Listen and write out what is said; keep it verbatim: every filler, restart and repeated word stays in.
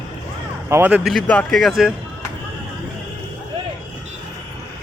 আমাদের দিলীপ দা আটকে গেছে।